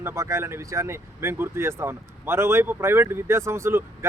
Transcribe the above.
బకాయిలు అనే విషయాన్ని మేము గుర్తు చేస్తా ఉన్నాం. మరోవైపు ప్రైవేట్ విద్యా సంస్థలు.